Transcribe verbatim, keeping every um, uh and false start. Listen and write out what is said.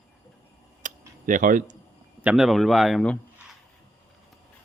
แต่เขา จำได้ป่ะหรือว่าไงไม่รู้